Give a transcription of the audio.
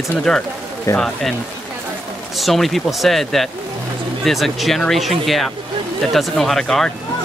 In the dirt. Yeah. And so many people said that there's a generation gap that doesn't know how to garden.